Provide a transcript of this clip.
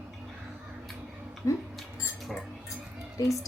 Taste.